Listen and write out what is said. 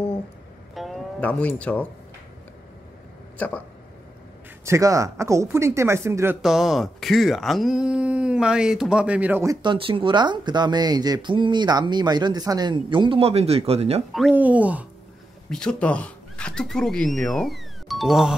나무인 척. 짜봐. 제가 아까 오프닝 때 말씀드렸던 그 악마의 도마뱀이라고 했던 친구랑 그 다음에 이제 북미, 남미 막 이런 데 사는 용도마뱀도 있거든요. 오, 미쳤다. 다트프록이 있네요. 와.